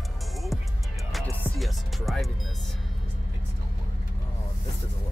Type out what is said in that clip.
Oh, yeah. You just see us driving this. Those lights don't work. Oh, this is a little.